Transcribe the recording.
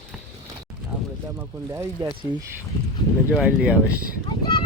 આપણે દામાકુંડ આવી ગયા છીએ અને જો આલી આવે છે.